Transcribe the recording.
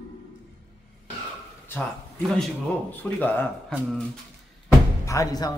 자, 이런 식으로 소리가 한 반 이상.